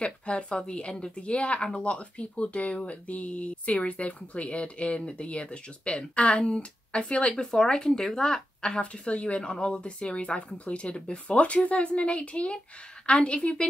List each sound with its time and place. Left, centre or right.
0.0 s a woman's voice: left
7.5 s a woman's voice: centre